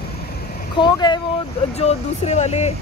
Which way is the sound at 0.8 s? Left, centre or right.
Centre.